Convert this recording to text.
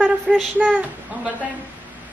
Para fresh na. Oh, batay.